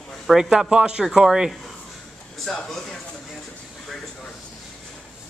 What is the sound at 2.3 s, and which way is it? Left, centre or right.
Speech, centre.